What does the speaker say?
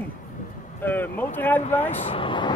Motorrijbewijs.